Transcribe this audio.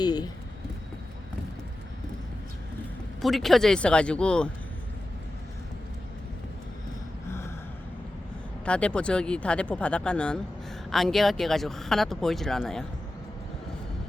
불이 켜져 있어가지고 다대포 저기 다대포 바닷가는 안개가 깨가지고 하나도 보이질 않아요.